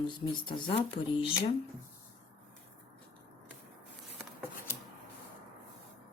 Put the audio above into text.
З міста Запоріжжя.